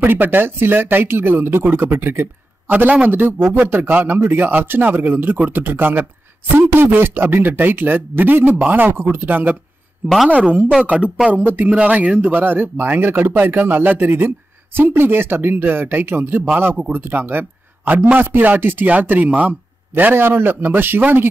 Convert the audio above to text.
இப்படிப்பட்ட சில டைட்டில்கள் வந்துட்டு கொடுக்கப்பட்டிருக்கு. அதெல்லாம் வந்துட்டு ஒவ்வொருத்தருக்கா நம்மளுடைய அர்ச்சனா அவர்கள் வந்துட்டு கொடுத்துட்டு இருக்காங்க. சிம்பிளி வேஸ்ட் அப்படின்ற டைட்டில திடீர்னு பாலாவுக்கு கொடுத்துட்டாங்க. பாலா ரொம்ப கடுப்பா ரொம்ப திமிரா தான் எழுந்து வராரு. பயங்கர கடுப்பா இருக்காரு, நல்லா தெரியுது. சிம்பிளி வேஸ்ட் அப்படின்ற டைட்டில் வந்துட்டு பாலாவுக்கு கொடுத்துட்டாங்க. அட்மாஸ்பியர் ஆர்டிஸ்ட் யார் தெரியுமா? வேற யாரும் இல்ல, நம்ம சிவானிக்கு.